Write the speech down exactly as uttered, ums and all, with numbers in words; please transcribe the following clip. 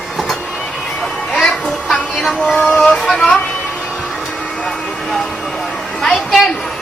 Eh, putang ina mo, ano? Michael!